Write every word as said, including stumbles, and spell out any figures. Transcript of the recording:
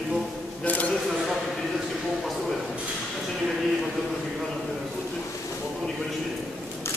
Для торжественной отправки президентский полк построен. Начальник отделения подготовки граждан военной службы полковник Валишвили.